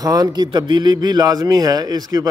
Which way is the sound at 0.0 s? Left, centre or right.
Right.